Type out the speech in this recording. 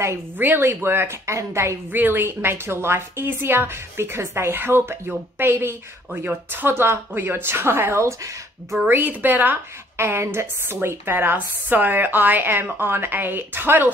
They really work and they really make your life easier because they help your baby or your toddler or your child breathe better and sleep better. So I am on a total